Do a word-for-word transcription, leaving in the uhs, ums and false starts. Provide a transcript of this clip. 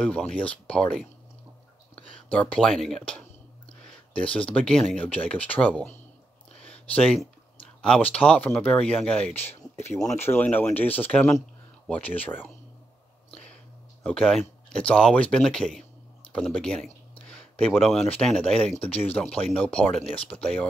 On his party. They're planning it. This is the beginning of Jacob's trouble. See, I was taught from a very young age, if you want to truly know when Jesus is coming, watch Israel. Okay? It's always been the key from the beginning. People don't understand it. They think the Jews don't play no part in this, but they are.